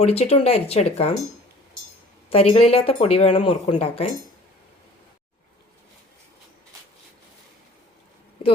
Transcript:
പൊടിച്ചിട്ടുണ്ട് അരിച്ചെടുക്കാം. തരികളില്ലാത്ത പൊടി വേണം മുറുക്കുണ്ടാക്കാൻ. ഇത്.